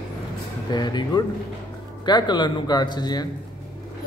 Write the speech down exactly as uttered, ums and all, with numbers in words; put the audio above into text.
Very good. કયા કલરનું card છે જીયાન?